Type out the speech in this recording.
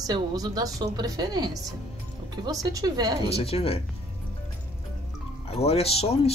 Você usa da sua preferência. O que você tiver aí. O que você tiver. Agora é só.